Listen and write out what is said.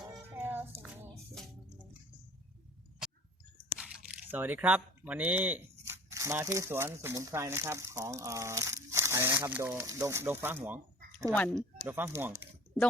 สวัสดีครับ วันนี้ มาที่สวนสมุนไพรนะครับของ อะไรนะครับดงฟ้าหวง หวน ดงฟ้าห่วง ด